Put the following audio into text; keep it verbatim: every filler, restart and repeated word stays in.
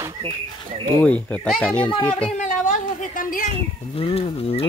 Uy, pero está calientito. Abrirme la bolsa así también. Mm.